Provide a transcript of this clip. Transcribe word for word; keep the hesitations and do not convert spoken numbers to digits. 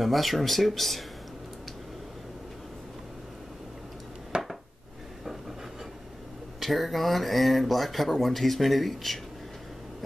Mushroom soups. Tarragon and black pepper, one teaspoon of each.